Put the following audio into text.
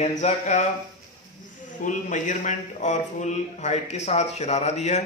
गेंजा का full measurement और full height के साथ शरारा दिया है।